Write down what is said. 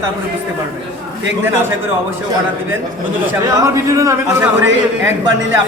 তারপরে বুঝতে পারবেন। কেক দেন, আশা করি অবশ্যই অর্ডার দিবেন ইনশাআল্লাহ। আশা করি একবার নিলে।